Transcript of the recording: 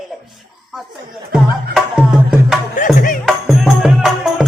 அசைய.